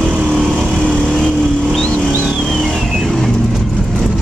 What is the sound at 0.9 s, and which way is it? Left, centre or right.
Vehicle, centre.